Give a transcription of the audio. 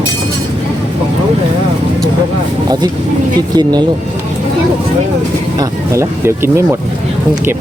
เอาที่กินนะลูก อ่ะไปแล้ว เดี๋ยวกินไม่หมดต้องเก็บ